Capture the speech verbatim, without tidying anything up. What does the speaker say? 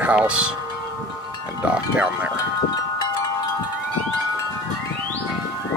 House and dock down there.